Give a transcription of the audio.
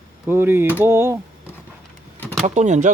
그리고 작동 연장.